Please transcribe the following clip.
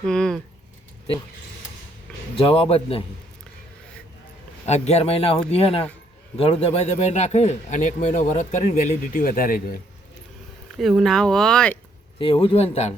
તે જવાબ જ નહીં. 11 મહિના સુધી હે ને ગળું દબાઈ દબાઈને રાખે અને એક મહિનો વરત કરીને વેલિડિટી વધારે જાય. એવું ના હોય. તે એવું જ હોય ને તાણ.